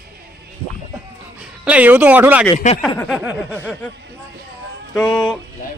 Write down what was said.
એટલે એવું તો મોટું લાગે તો.